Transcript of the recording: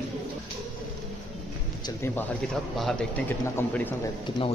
चलते हैं बाहर की तरफ, बाहर देखते हैं कितना कंपटीशन है, कितना।